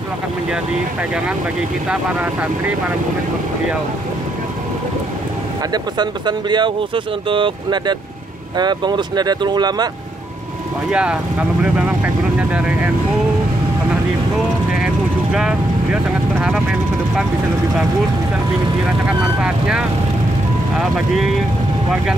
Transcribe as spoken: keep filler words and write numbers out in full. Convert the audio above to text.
Itu akan menjadi pegangan bagi kita para santri, para murid beliau. Ada pesan-pesan beliau khusus untuk Nadat, eh, pengurus Nahdlatul Ulama? Oh iya, kalau beliau memang backgroundnya dari N U, pernah di I P N U, di N U juga, beliau sangat berharap N U ke depan bisa lebih bagus, bisa lebih dirasakan manfaatnya uh, bagi warga.